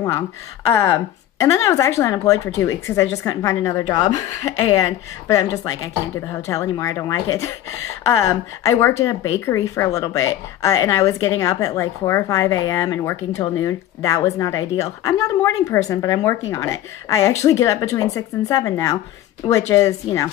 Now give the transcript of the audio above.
Long. And then I was actually unemployed for 2 weeks because I just couldn't find another job. But I'm just like, I can't do the hotel anymore. I don't like it. I worked in a bakery for a little bit, and I was getting up at like 4 or 5 a.m. and working till noon. That was not ideal. I'm not a morning person, but I'm working on it. I actually get up between 6 and 7 now, which is, you know,